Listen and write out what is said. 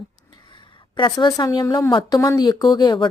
ప్రసవ సమయంలో మత్తుమందు ఎక్కువగా ఇవ్వడం.